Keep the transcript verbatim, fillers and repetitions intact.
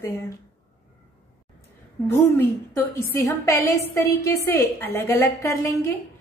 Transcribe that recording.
हैं। भूमि, तो इसे हम पहले इस तरीके से अलग अलग कर लेंगे।